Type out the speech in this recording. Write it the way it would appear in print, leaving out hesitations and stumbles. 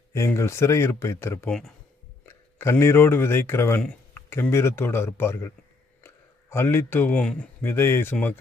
எங்கள் சிறையிருப்பை திருப்பும். கண்ணீரோடு விதைக்கிறவன் கெம்பீரத்தோடு அறுப்பார்கள். அள்ளித்தூவும் விதையை சுமக்க.